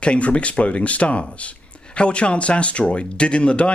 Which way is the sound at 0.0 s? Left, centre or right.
Left.